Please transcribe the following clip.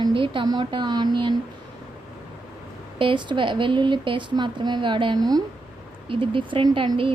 అండి. Tomato, onion paste, వెల్లుల్లి paste మాత్రమే వాడాను. ఇది డిఫరెంట్ అండి.